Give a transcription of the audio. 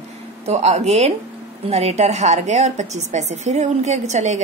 तो again narrator हार गए और 25 पैसे फिर उनके चले गए।